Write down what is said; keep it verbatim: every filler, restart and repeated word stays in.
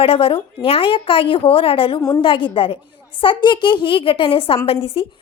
ಬಡವರು ನ್ಯಾಯಕ್ಕಾಗಿ ಹೋರಾಡಲು ಮುಂದಾಗಿದ್ದಾರೆ. ಸದ್ಯಕ್ಕೆ ಈ ಘಟನೆ ಸಂಬಂಧಿಸಿ.